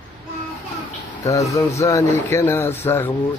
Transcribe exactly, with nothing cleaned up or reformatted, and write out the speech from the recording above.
تازەم زانی کە ناساغ بوو.